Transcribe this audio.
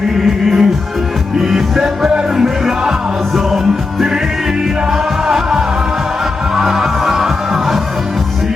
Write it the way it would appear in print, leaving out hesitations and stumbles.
І тепер ми разом, ти і я.